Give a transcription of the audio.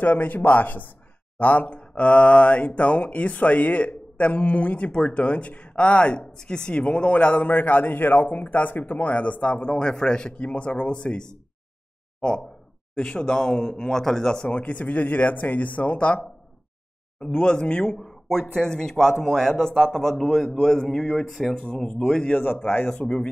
Relativamente baixas, tá? Então, isso aí é muito importante. Ah, esqueci, vamos dar uma olhada no mercado em geral, como que tá as criptomoedas, tá? Vou dar um refresh aqui e mostrar para vocês. Ó, deixa eu dar uma atualização aqui, esse vídeo é direto, sem edição, tá? 2.824 moedas, tá? Tava 2.800 uns 2 dias atrás, já subiu.